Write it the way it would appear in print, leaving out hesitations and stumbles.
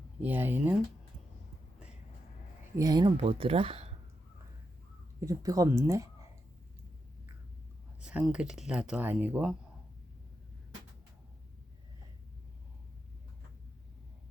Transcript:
이 아이는 뭐더라? 이름표가 없네. 상그릴라도 아니고.